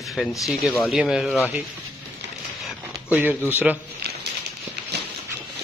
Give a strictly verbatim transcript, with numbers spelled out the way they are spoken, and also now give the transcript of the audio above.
Fancy के volume है राही और ये दूसरा।